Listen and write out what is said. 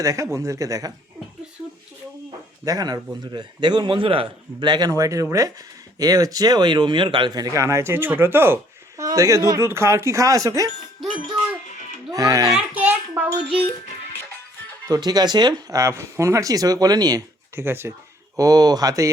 দেখা বন্ধুদেরকে দেখা, দেখা না বন্ধুরা। দেখুন বন্ধুরা, ব্ল্যাক অ্যান্ড হোয়াইটের উপরে এ হচ্ছে ওই রোমিওর গার্লফ্রেন্ড। একে আনা হয়েছে, ছোটো তো, তো একে দুধ দুধ খাওয়ার কি খাওয়াস ওকে? দুধ দুধ। হ্যাঁ। আর কেক বাবুজি। তো ঠিক আছে, ফোন ঘাঁটছিস ওকে কোলে নিয়ে? ঠিক আছে, ও হাতে।